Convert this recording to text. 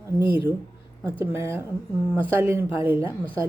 ನೀರು ಮತ್ತು ಮಸಾಲೆನೂ ಭಾಳ ಇಲ್ಲ. ಮಸಾಲೆ.